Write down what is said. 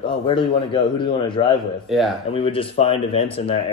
Oh, where do we want to go? Who do we want to drive with? Yeah. And we would just find events in that